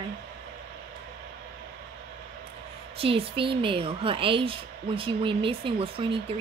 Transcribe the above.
She is female. Her age when she went missing was 23.